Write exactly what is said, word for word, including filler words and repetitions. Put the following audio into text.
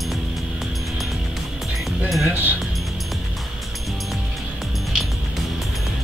Take this.